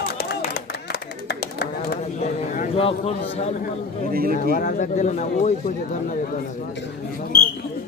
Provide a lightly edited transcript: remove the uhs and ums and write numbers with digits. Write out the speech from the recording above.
যখন সালমান ওরা দিল না, ওই কইছে ধন্যবাদ।